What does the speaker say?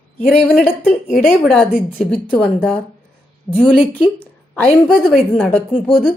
இறைவனிடத்தில் இடைவிடாது ஜெபித்து வந்தார். ஜூலிக்கு 50 வயது நடக்கும் போது.